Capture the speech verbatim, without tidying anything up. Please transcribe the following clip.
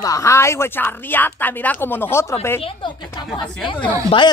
Ajá, hijo de charriata, mira como nosotros, ve. ¿Qué estamos haciendo? Vaya.